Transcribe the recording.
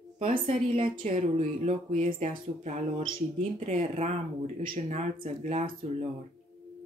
Păsările cerului locuiesc deasupra lor și dintre ramuri își înalță glasul lor.